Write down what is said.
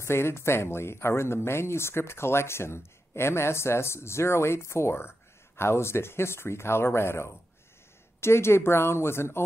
Faded Family are in the manuscript collection MSS 084, housed at History Colorado. J.J. Brown was an